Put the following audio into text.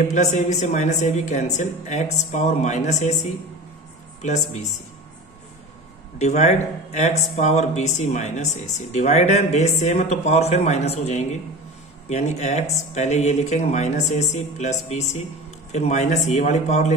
Plus a b से minus a b cancel, x power minus a c plus b c divide x power b c minus a c। Divide है, base same है तो power फिर minus हो जाएंगे, यानी x पहले ये लिखेंगे minus a c plus b c, फिर माइनस ये वाली पावर।